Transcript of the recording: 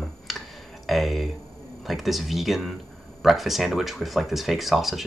A like this vegan breakfast sandwich with like this fake sausage.